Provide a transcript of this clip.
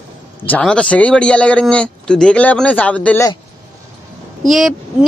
जाना तो सही बढ़िया लग रही है, तू देख ले अपने हिसाब से ले। ये।